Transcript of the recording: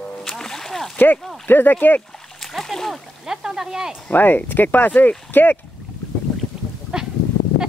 Bon, comme ça. Kick! Plus de kick! Là, c'est beau, ça. Lève ton derrière. Ouais, tu kicks pas assez. Kick!